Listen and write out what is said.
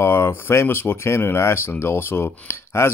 Our famous volcano in Iceland also has